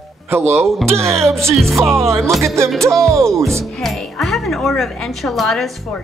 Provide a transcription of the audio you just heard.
Hello? Damn, she's fine! Look at them toes! Hey, I have an order of enchiladas for